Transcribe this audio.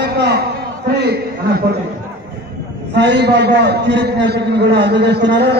శ్రీ సాయిబాబా చిరు జ్ఞాపికను కూడా అందజేస్తున్నారు.